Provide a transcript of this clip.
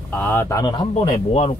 아, 나는 한 번에 모아놓고.